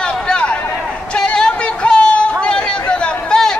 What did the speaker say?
Have done. To every cause there is an effect.